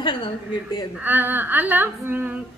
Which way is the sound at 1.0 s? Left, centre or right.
Right.